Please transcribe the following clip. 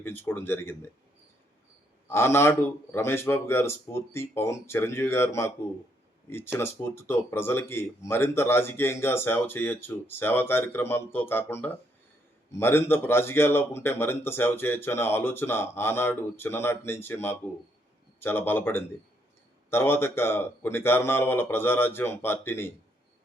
గెలిపించుకోవడం జరిగింది. ఆనాడు రమేష్ బాబు గారి స్ఫూర్తి, పవన్ చిరంజీవి గారు మాకు ఇచ్చిన స్ఫూర్తితో ప్రజలకి మరింత రాజకీయంగా సేవ చేయొచ్చు, సేవా కార్యక్రమాలతో కాకుండా మరింత రాజకీయాల్లో ఉంటే మరింత సేవ చేయొచ్చు అనే ఆలోచన ఆనాడు చిన్ననాటి నుంచి మాకు చాలా బలపడింది. తర్వాత కొన్ని కారణాల వల్ల ప్రజారాజ్యం పార్టీని